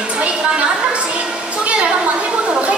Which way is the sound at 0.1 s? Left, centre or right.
Right.